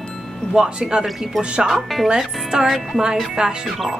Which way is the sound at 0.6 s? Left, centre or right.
Centre.